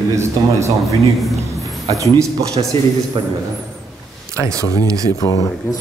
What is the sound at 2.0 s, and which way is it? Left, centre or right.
Speech, right.